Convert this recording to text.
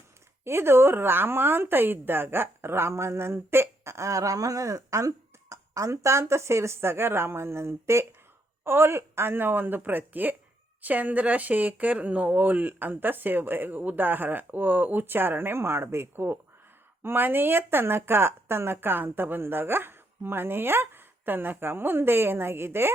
ಇದು ರಾಮ ಅಂತ ಇದ್ದಾಗ ರಾಮನಂತೆ, ರಾಮನ ಅಂತ ಅಂತ ಸೇರಿಸಿದಾಗ ರಾಮನಂತೆ. ಓಲ್ ಅನ್ನೋ ಒಂದು ಪ್ರತ್ಯಯ ಚಂದ್ರಶೇಖರ್ ನೋಲ್ ಅಂತ ಉಚ್ಚಾರಣೆ ಮಾಡಬೇಕು. ಮನೆಯ ತನಕ, ತನಕ ಅಂತ ಬಂದಾಗ ಮನೆಯ ತನಕ. ಮುಂದೆ ಏನಾಗಿದೆ?